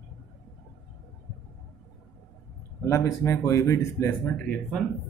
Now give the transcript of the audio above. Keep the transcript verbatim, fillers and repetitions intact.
मतलब इसमें कोई भी डिस्प्लेसमेंट रिएक्शन।